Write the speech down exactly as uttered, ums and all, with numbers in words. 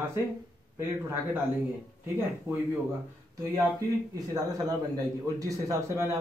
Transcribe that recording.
से प्लेट उठा के डालेंगे, ठीक है, कोई भी होगा। तो ये आपकी इस हिसाब से सलवार बन जाएगी। और जिस हिसाब से मैंने।